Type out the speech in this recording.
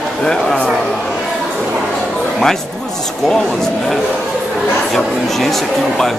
Mais duas escolas, né, de abrangência aqui no bairro.